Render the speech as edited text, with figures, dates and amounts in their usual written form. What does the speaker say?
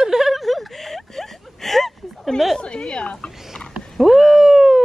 Isn't it? Yeah. Woo!